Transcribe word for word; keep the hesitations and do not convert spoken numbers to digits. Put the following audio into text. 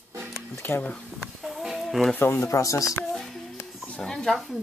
With the camera. You wanna film the process? So.